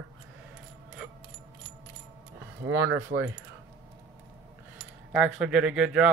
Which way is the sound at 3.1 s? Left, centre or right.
Right.